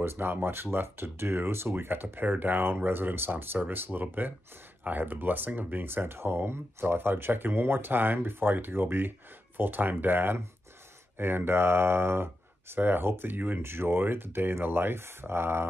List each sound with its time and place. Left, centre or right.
0.0 s speech: right
13.6 s speech: right